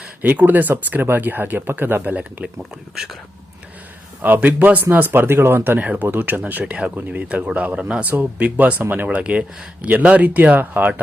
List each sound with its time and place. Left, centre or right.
0.2 s speech: right
2.9 s speech: centre
4.2 s speech: right
5.8 s speech: right